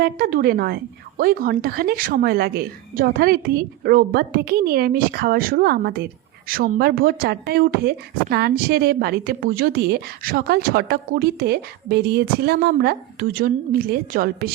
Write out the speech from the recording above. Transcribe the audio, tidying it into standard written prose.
একটা দূরে নয়, ওই ঘন্টাখানেক সময় লাগে। যথারীতি রোববার থেকেই নিরামিষ খাওয়া শুরু আমাদের। সোমবার ভোর 4টায় উঠে স্নান সেরে বাড়িতে পুজো দিয়ে সকাল 6টা 20-তে বেরিয়েছিলাম আমরা দুজন মিলে জল্পেশ।